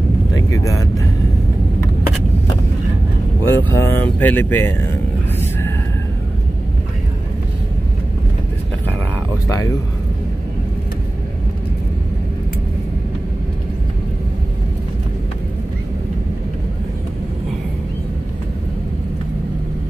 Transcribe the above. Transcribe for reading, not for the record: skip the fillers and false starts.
Thank you, God. Welcome, Philippines. At least nakaraos tayo.